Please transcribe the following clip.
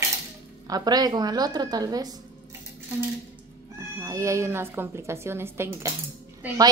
Apruebe con el otro, tal vez. Ajá, ahí hay unas complicaciones técnicas.